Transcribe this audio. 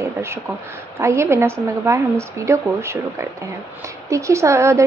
दर्शकों, तो आइए बिना समय गवाए हम इस वीडियो को शुरू करते हैं। देखिए।